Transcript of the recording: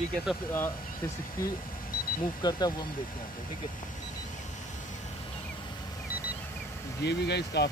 ये कैसा 360 मूव करता है वो हम देखते हैं यहाँ पे, ठीक है। ये भी गाइस काफ़ी।